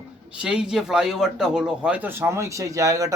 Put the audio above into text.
সেই যে ফ্লাইওভারটা হলো, হয়তো সাময়িক সেই জায়গাটা।